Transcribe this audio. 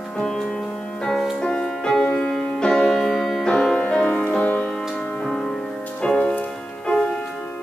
(no speech)